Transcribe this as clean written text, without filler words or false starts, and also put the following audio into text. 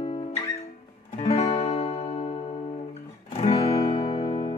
(no speech)